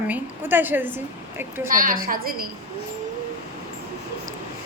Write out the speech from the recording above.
আমি কোথায় সেজেছি? একটু না, সাজিনি। সাজেনি।